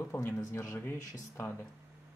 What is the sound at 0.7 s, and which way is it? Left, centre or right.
Speech, left.